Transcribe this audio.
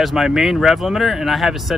As my main rev limiter, and I have it set